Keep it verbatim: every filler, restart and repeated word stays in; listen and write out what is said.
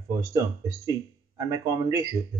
First term is three and my common ratio is